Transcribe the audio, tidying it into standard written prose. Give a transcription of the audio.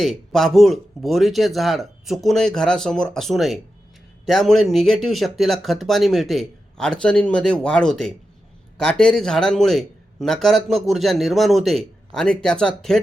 बाभूळ, बोरीचे झाड चुकूनही घरासमोर असू नये. त्यामुळे निगेटिव्ह शक्तीला खतपाणी मिळते, अडचणींमध्ये वाढ होते. काटेरी झाडांमुळे नकारात्मक ऊर्जा निर्माण होते आणि त्याचा थेट.